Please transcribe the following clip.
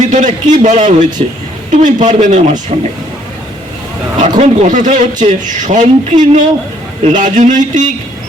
ভিতরে কি বলা হয়েছে তুমি পারবে না আমার সঙ্গে। এখন কথাটা হচ্ছে সংকীর্ণ রাজনৈতিক।